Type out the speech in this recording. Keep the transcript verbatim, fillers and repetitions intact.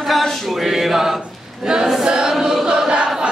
Cachoeira, dançando toda.